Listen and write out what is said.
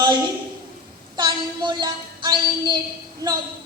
আইন? কানমোলা আইনের।